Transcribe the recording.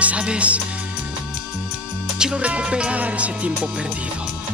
¿Sabes? Quiero recuperar ese tiempo perdido.